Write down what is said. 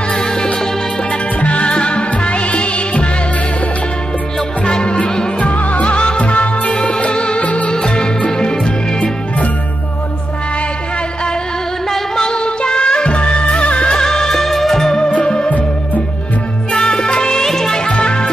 ផ្ដិតស្នាមដៃខ្មៅលុបដាច់សងកូនស្រែកហៅឪនៅមុងចាងសាត្រីឆ្ងាយ។